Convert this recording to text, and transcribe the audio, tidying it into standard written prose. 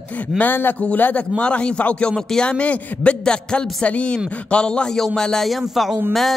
مالك وولادك ما راح ينفعوك يوم القيامة، بدك قلب سليم. قال الله: يوم لا ينفع مال.